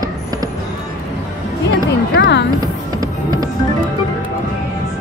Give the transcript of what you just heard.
Dancing drums.